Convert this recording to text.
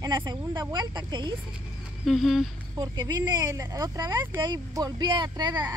En la segunda vuelta que hice. Porque vine otra vez y ahí volví a traer.